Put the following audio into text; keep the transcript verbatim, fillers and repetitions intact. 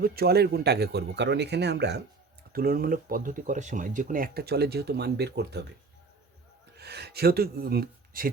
চলের গুণটা আগে করব, কারণ এখানে আমরা তুলনামূলক পদ্ধতি করার সময় যে কোনো একটা চলের যেহেতু মান বের করতে হবে, সেহেতু সেই।